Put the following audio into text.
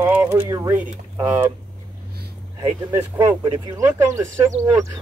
All who you're reading. Hate to misquote, but if you look on the Civil War